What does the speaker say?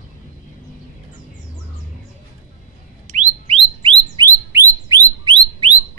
(no speech)